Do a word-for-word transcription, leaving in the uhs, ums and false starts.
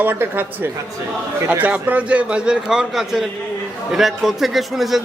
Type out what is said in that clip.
খাবারটা খাচ্ছেন। আচ্ছা, আপনারা যে মাইজবাড়ি খাবার খাচ্ছেন এটা কোথেকে শুনেছেন?